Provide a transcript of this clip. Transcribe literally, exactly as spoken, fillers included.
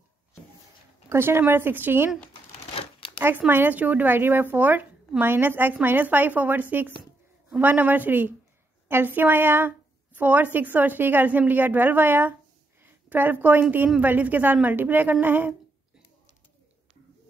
Question number sixteen, x minus two divided by four minus x minus five over six one over three. L C M आया four, six और three का L C M लिया, twelve आया। Twelve को इन तीन values के साथ multiply करना है।